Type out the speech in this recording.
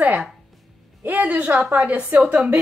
É, ele já apareceu também.